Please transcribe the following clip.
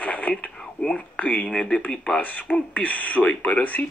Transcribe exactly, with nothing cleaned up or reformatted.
Un câine de pripas, un pisoi părăsit.